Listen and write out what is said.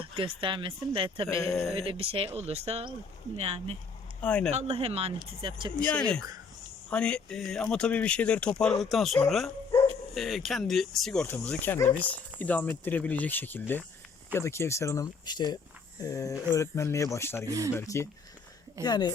Göstermesin de tabii öyle bir şey olursa yani Aynen. Allah emanetiz, yapacak bir şey yok. Hani ama tabii bir şeyleri toparladıktan sonra kendi sigortamızı kendimiz idame ettirebilecek şekilde ya da Kevser Hanım işte öğretmenliğe başlar yine belki. Yani.